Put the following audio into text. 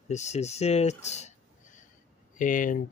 This is it. And